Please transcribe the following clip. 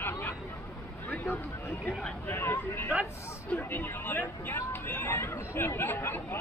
That's stupid.